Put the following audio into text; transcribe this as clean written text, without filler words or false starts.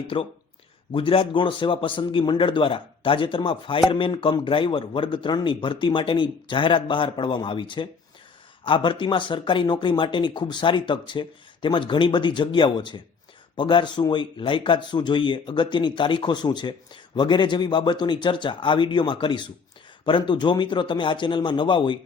મિત્રો, ગુજરાત ગૌણ સેવા પસંદગી મંડળ દ્વારા તાજેતરમાં ફાયરમેન કમ ડ્રાઈવર વર્ગ 3ની ભરતી માટેની જાહેરાત બહાર પાડવામાં આવી છે. આ ભરતીમાં સરકારી નોકરી માટેની ખૂબ સારી તક છે, તેમજ ઘણી બધી જગ્યાઓ છે. પગાર શું હોય, લાયકાત શું જોઈએ, અગત્યની તારીખો શું છે વગેરે જેવી બાબતોની ચર્ચા આ વિડીયોમાં કરીશું. પરંતુ જો મિત્રો, તમે આ ચેનલમાં નવા હોય.